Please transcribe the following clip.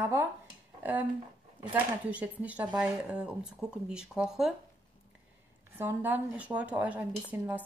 Aber ihr seid natürlich jetzt nicht dabei, um zu gucken, wie ich koche, sondern ich wollte euch ein bisschen was